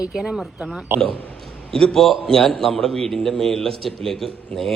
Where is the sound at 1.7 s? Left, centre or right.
Centre.